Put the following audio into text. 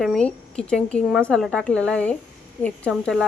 मी kitchen king मसाला टाकलेला आहे, 1 चमचा.